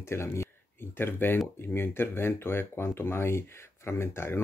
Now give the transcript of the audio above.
Il mio intervento è quanto mai frammentario.